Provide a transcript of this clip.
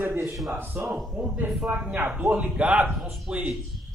A destilação com o deflagnador ligado, vamos supor aí,